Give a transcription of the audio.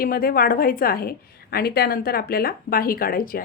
मध्ये वाढवायचं आहे आणि त्यानंतर आपल्याला बाही काढायची आहे.